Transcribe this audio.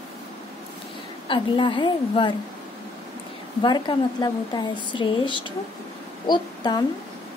अगला है वर। वर का मतलब होता है श्रेष्ठ, उत्तम।